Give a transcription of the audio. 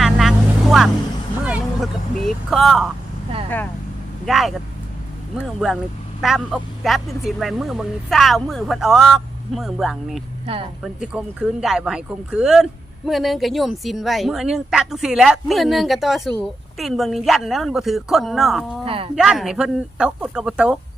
นั่งคว่ำ มือหนึ่งเพิ่นก็บีบคอ ค่ะ ค่ะ ยายก็มือเบื้องนี่ตำอกจับจังซี่ไว้ มือเบื้องนี่ซาวมือเพิ่นออก มือเบื้องนี่ ค่ะ เพิ่นสิข่มขืน ยายบ่ให้ข่มขืน มือหนึ่งก็โยมศีลไว้ มือหนึ่งตัดจังซี่แหล้ว มือหนึ่งก็ต่อสู้ ตีนเบื้องนี่ยันนะ มันบ่ถืกคนเนาะ ค่ะ ยันให้เพิ่นตก เพิ่นก็บ่ตก